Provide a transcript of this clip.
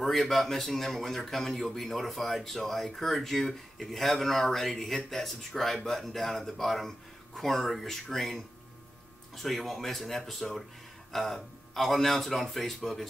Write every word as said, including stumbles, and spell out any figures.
Worry about missing them, or when they're coming, you'll be notified. So I encourage you, if you haven't already, to hit that subscribe button down at the bottom corner of your screen so you won't miss an episode. Uh, I'll announce it on Facebook and